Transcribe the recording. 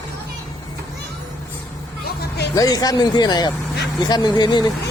แล้วอีกขั้นหนึ่งเทไหนครับ อีกขั้นหนึ่งเทนี่นี่